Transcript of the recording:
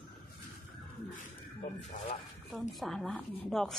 ต้นสาละ ต้นสาละเนี่ยดอก